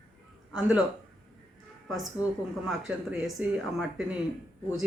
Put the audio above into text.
అందులో పసుపు, కుంకుమ, అక్షంతలు వేసి ఆ మట్టిని.